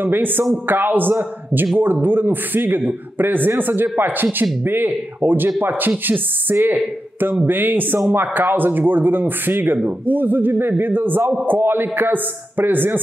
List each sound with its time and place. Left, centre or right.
0.0 s a man's voice: right